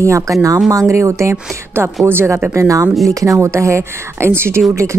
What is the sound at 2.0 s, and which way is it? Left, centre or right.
Speech, right.